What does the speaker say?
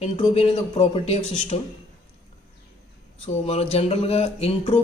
Entropy అనేది ఒక property of system. So మనం జనరల్గా.